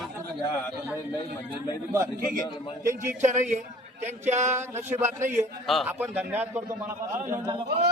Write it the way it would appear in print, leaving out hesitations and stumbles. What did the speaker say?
ठीक आहे, त्यांची इच्छा नाहीये, त्यांच्या नशिबात नाहीये. आपण धन्यवाद करतो मनापासून.